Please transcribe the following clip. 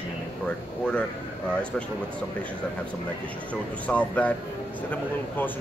In correct order, especially with some patients that have some neck issues. So to solve that, sit them a little closer.